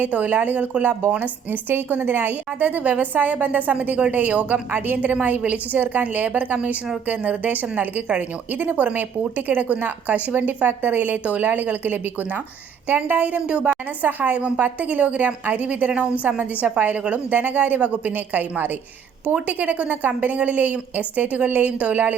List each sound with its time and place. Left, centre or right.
0.0 s a woman's voice: right
1.7 s a woman's voice: right
14.0 s a woman's voice: right